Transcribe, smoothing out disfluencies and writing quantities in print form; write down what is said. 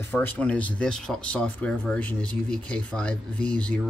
The first one is this software version is UVK5 V0.